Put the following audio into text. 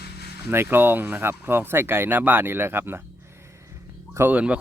ในคลองนะครับ คลองไส้ไก่หน้าบ้านนี่แหละครับนะ เขาเอ่นว่า